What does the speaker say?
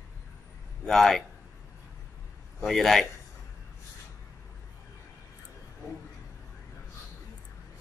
Rồi, coi vô đây.